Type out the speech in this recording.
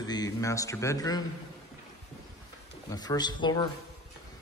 The master bedroom on the first floor.